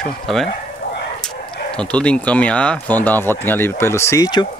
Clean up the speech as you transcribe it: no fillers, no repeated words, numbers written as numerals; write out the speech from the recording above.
Tá vendo? Estão tudo encaminhar, vão dar uma voltinha ali pelo sítio.